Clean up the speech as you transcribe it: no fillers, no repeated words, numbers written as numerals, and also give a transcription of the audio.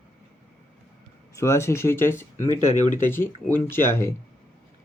1646 metre एवढी त्याची उंची आहे.